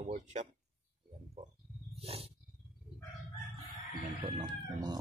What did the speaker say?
Workshop. Ayan po. Ayan po, no? Yung mga